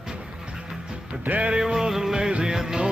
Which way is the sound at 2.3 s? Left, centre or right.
Right.